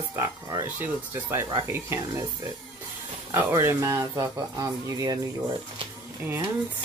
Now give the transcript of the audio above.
Stock card. She looks just like Rocky. You can't miss it. I ordered mine off of Beauty of New York. And